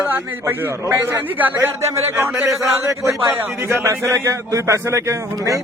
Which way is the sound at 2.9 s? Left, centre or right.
Right.